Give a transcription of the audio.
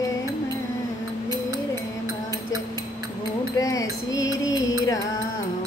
मंदिर मच घूटे श्री राम।